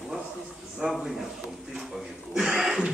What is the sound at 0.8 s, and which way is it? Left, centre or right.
Speech, right.